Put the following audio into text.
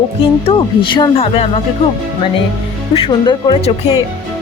ও কিন্তু ভীষণভাবে আমাকে খুব মানে খুব সুন্দর করে চোখে।